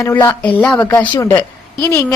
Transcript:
എല്ലാ അവകാശമുണ്ട്. ഇനി.